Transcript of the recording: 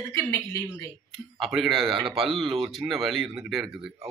எதுக்கு இன்னைக்கு லீவுங்க? அப்படி கிடையாது. அந்த பல் ஒரு சின்ன வலி இருந்துகிட்டே இருக்குது.